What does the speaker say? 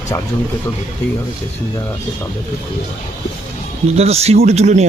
চারজনকে তো ধরতেই হবে, প্যাসেঞ্জার আছে তাদেরকে খুঁজে বার। দাদা, সিকিউরিটি তুলে নিয়ে।